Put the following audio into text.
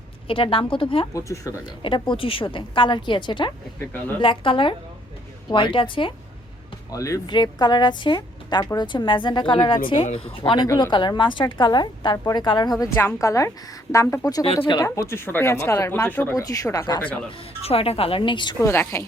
এটার দাম কত ভাইয়া? 2500 টাকা। এটা 2500-তে। কালার কি আছে এটা? একটা colour, black colour, white আছে, olive, grape colour আছে, তারপরে হচ্ছে ম্যাজেন্ডা কালার আছে, অনেকগুলো colour, mustard colour, তারপরে কালার হবে জাম কালার। দামটা পড়ছে কত এটা? 2500 টাকা। পেঁয়াজ কালার, মাত্র 2500 টাকা। আছে, ছয়টা কালার। নেক্সট গুলো দেখাই।